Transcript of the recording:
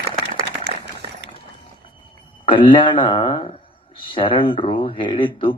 ಕಲ್ಯಾಣ ಶರಣರು ಹೇಳಿದ್ದು.